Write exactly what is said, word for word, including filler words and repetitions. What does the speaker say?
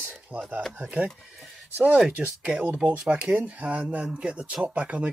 Like that, okay. So just get all the bolts back in and then get the top back on.